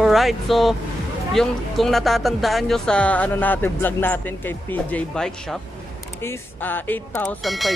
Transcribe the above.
Alright, so yung kung natatandaan nyo sa ano natin, vlog natin kay PJ Bike Shop is 8,500.